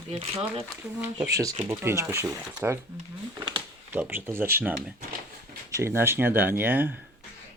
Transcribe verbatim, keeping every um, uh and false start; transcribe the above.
Wieczorek tu masz. To wszystko, bo pięć posiłków, tak? Dobrze, to zaczynamy. Czyli na śniadanie.